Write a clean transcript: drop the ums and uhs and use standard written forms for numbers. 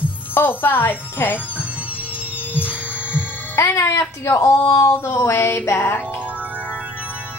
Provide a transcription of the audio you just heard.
Oh, 5, okay. And I have to go all the way back.